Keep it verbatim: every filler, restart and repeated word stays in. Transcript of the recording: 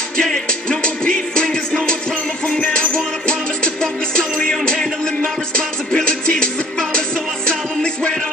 Dead. No more beef lingers, no more drama from now on. I promise to focus solely on handling my responsibilities as a father. So I solemnly swear to.